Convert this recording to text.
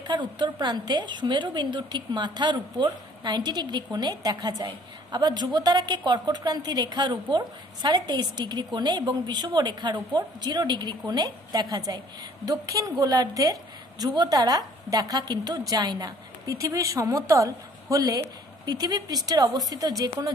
রেখার উত্তর প্রান্তে সুমেরু বিন্দুর ঠিক মাথার উপর 90 ডিগ্রি কোণে দেখা যায়। আবার ধ্রুবতারাকে কর্কটক্রান্তি রেখার উপর 23.5 ডিগ্রি কোণে এবং বিষুব রেখার উপর 0 ডিগ্রি কোণে দেখা যায়। দক্ষিণ গোলার্ধের ধ্রুবতারা দেখা কিন্তু যায় না। পৃথিবীর সমতল হলে পৃথিবী পৃষ্ঠের অবস্থিত যে কোনো